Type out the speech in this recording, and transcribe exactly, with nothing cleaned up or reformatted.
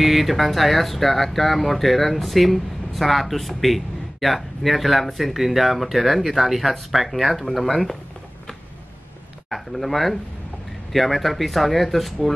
Di depan saya sudah ada modern SIM seratus B. Ya, ini adalah mesin gerinda modern. Kita lihat speknya, teman-teman. Nah, teman-teman, diameter pisaunya itu sepuluh.